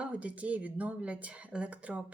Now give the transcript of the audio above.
Лагодять і відновлять електро.